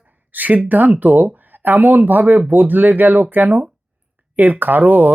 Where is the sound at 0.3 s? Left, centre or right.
Right.